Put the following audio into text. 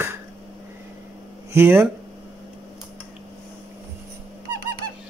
Here.